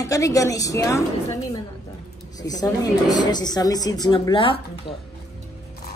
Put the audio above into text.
Kani gani siya? Sesame man na to. Sesame na siya, sesame seeds nga black.